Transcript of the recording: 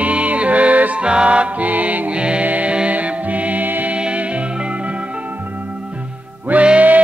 Her stocking empty.